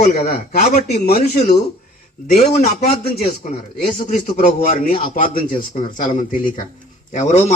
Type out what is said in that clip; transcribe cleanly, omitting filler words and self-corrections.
కదా. కాబట్టి మనుషులు దేవుణ్ణి అపార్థం చేసుకున్నారు, యేసుక్రీస్తు ప్రభు వారిని అపార్థం చేసుకున్నారు. చాలా మంది తెలియక ఎవరో.